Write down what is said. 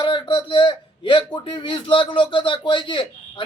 महाराष्ट्रातले 1 कोटी 20 लाख लोक दाखवायचे.